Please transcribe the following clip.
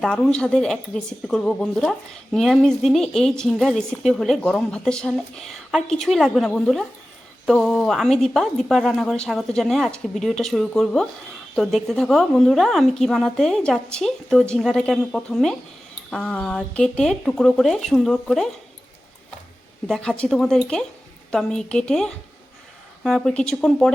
দারুণ স্বাদের এক রেসিপি করব বন্ধুরা। নিরামিষ দিনে এই ঝিঙ্গা রেসিপি হলে গরম ভাতের সামনে আর কিছুই লাগবে না বন্ধুরা। তো আমি দীপার রান্নাঘরে স্বাগত জানাই। আজকে ভিডিওটা শুরু করব। তো দেখতে থাকো বন্ধুরা আমি কি বানাতে যাচ্ছি। তো ঝিঙ্গাটাকে আমি প্রথমে কেটে টুকরো করে সুন্দর করে দেখাচ্ছি তোমাদেরকে। তো আমি কেটে তারপর কিছুক্ষণ পরে।